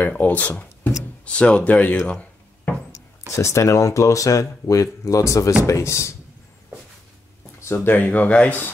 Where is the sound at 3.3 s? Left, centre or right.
Left.